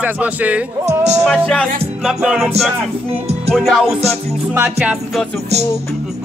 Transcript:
Matyas branche. Matyas, n ap tann ou m santi m fou. Kounye a ou santi m sou. Matyas, m santi m fou.